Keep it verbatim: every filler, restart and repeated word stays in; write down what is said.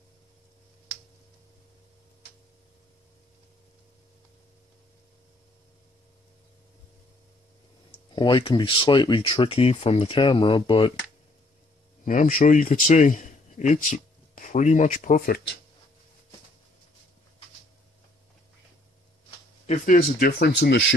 Light can be slightly tricky from the camera, but I'm sure you could see it's pretty much perfect. If there's a difference in the shape,